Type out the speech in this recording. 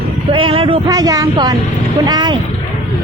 ตัวเองแล้วดูผ้ายางก่อน คุณอาย